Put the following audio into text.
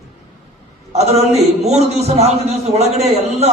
ಅದರಲ್ಲಿ 3 ದಿವಸ 4 ದಿವಸ ಒಳಗಡೆ ಎಲ್ಲ.